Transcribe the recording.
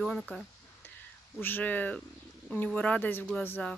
Ребенка. Уже у него радость в глазах.